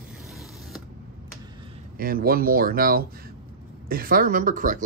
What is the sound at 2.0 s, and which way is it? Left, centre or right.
Speech, right.